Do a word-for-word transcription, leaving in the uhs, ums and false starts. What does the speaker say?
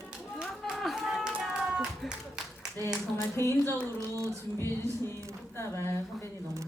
네, 정말 개인적으로 준비해주신 꽃다발 선배님 너무.